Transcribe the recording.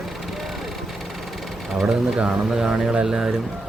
അവിടെ നിന്ന് കാണുന്ന കാണികളെല്ലാവരും.